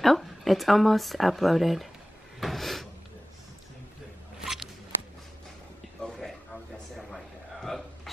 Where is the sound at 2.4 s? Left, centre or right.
Centre.